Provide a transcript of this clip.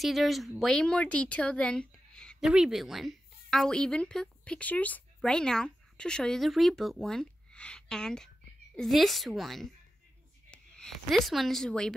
See, there's way more detail than the reboot one. I will even put pictures right now to show you the reboot one and this one. This one is way